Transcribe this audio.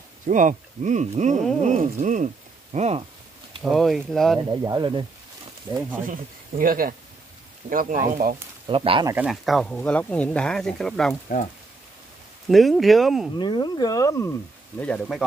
Xuống không? Thôi lên. Để dở lên đi. Để thôi. Ngớt à. Cái lóc ngon bộ. Lóc đã nè cả nhà. Cầu cái lóc nhìn đã chứ cái lóc đồng. Nướng rơm. Nướng rơm. Nãy giờ được mấy con?